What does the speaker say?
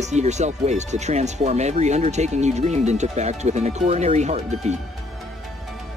See yourself ways to transform every undertaking you dreamed into fact within a coronary heart defeat.